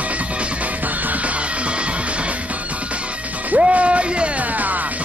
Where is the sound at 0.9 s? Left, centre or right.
Right.